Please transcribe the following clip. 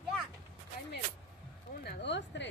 Ya. Ahí mero. 1, 2, 3.